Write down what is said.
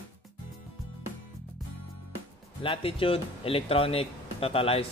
Latitude Electronic Totalizer.